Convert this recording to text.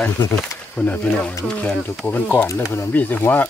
พุ่นน่ะพี่น้อง มันแคนจุกโกเป็นก้อนเลยพี่น้อง บี้ใส่หัว